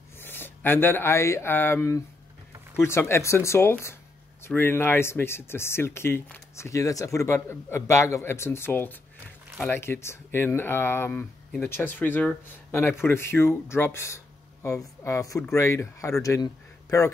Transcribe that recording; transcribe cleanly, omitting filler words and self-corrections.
And then I put some Epsom salt. It's really nice, makes it a silky, silky. I put about a bag of Epsom salt. I like it in the chest freezer. And I put a few drops of food grade hydrogen peroxide.